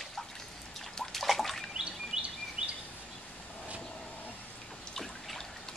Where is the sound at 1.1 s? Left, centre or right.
Centre.